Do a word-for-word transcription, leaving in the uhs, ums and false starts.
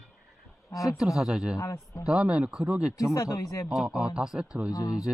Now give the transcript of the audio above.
알았어. 세트로 사자, 이제. 알았어. 다음에는 크록이 전부 다, 비싸도 이제 무조건. 어, 어, 다 세트로 이제, 어. 이제.